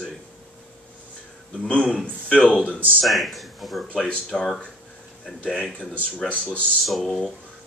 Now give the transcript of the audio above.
The moon filled and sank over a place dark and dank, and this restless soul.